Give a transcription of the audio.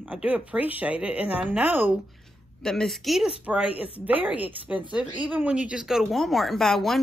I do appreciate it, and I know that mosquito spray is very expensive, even when you just go to Walmart and buy one.